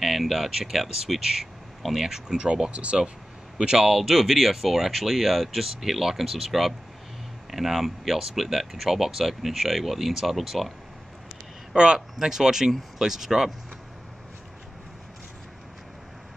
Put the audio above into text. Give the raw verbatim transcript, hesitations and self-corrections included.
and uh, check out the switch on the actual control box itself, which I'll do a video for actually. Uh, just hit like and subscribe, and um, yeah, I'll split that control box open and show you what the inside looks like. All right, thanks for watching. Please subscribe.